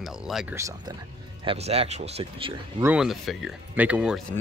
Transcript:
The leg or something. Have his actual signature. Ruin the figure. Make it worth